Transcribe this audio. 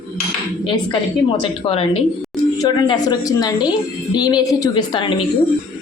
వేసి కలిపి మూతెట్టుకోవాలండి. చూడండి ఎసరు వచ్చిందండి. బియ్యం వేసి చూపిస్తానండి మీకు.